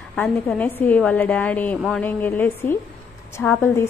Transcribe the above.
అందుకనేసి వాళ్ళ daddy morning వెళ్ళేసి చేపలు.